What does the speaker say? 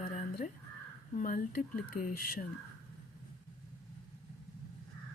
ಅಂದರೆ ಮಲ್ಟಿಪ್ಲಿಕೇಶನ್.